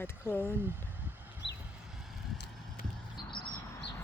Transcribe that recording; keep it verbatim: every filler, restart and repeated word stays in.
ทุกคน